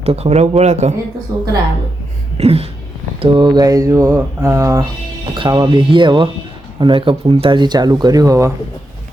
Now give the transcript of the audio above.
તો ખવડાવવું પડે કે. એ તો છોકરા આવે. તો ગાઈઝ, જુઓ, આ ખાવા બેસીએ હવે અને એક ફૂમતાજી ચાલુ કર્યું હવે.